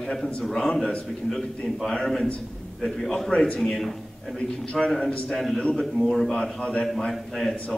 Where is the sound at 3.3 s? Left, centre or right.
Left.